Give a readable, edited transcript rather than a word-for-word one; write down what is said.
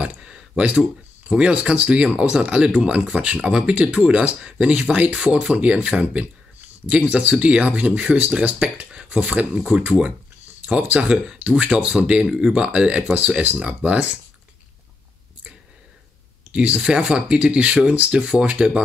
Weißt du, von mir aus kannst du hier im Ausland alle dumm anquatschen, aber bitte tue das, wenn ich weit fort von dir entfernt bin. Im Gegensatz zu dir habe ich nämlich höchsten Respekt vor fremden Kulturen. Hauptsache, du staubst von denen überall etwas zu essen ab, was? Diese Fährfahrt bietet die schönste vorstellbare